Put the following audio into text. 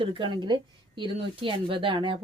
എടുക്കുകയാണെങ്കിൽ 280 ആണ്.